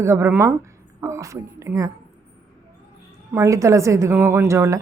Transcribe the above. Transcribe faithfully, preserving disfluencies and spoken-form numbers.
அதுக்கப்புறமா ஆஃப் பண்ணிவிடுங்க. மல்லித்தழை சேர்த்துக்கோங்க கொஞ்சம்.